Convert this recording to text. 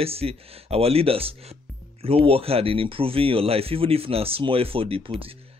Let's say our leaders no work hard in improving your life, even if na small effort they put.